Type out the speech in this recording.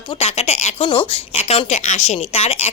টাকাটা এখনও অ্যাকাউন্টে আসেনি, তার।